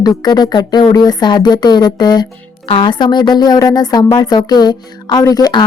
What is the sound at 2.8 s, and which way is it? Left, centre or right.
Speech, left.